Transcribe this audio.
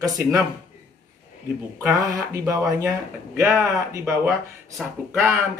Kesineb. Dibuka di bawahnya, tegak di bawah, satukan.